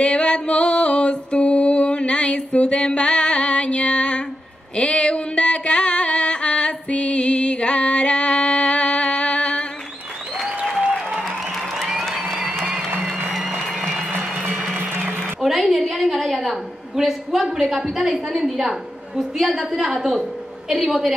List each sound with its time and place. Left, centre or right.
0.0 s music: left
4.7 s a sound: left
10.3 s applause: centre
11.2 s music: centre
13.7 s applause: centre
14.8 s music: right
15.4 s a woman's voice: centre